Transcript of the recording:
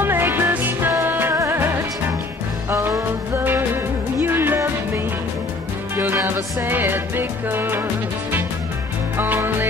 Make the start. Although you love me, you'll never say it because only.